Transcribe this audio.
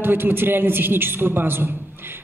Материально-техническую базу.